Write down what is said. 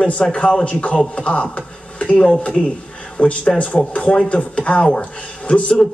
In psychology called POP, P-O-P, which stands for point of power. This little